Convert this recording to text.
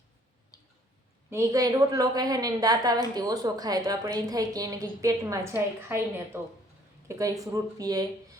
ને એ કંઈ રોટલો કહે ને એને દાંત આવે ને તે ઓછો ખાય, તો આપણે એ થાય કે એને કંઈક પેટમાં જાય ખાઈને તો, કે કંઈ ફ્રૂટ પીએ.